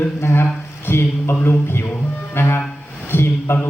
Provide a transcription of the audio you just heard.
นะครับครีมบำรุงผิวนะครับครีมบำรุง